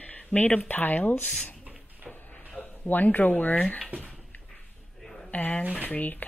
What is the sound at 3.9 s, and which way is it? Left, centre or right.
Speech, right.